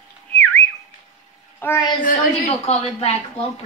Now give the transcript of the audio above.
Or as some people call it, back bumper.